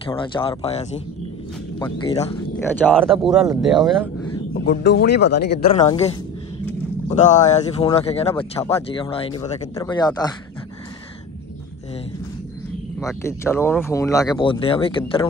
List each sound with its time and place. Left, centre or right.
0.1 s speech: centre
2.6 s speech: centre
4.6 s speech: left
5.8 s speech: centre
7.2 s speech: left
13.0 s speech: centre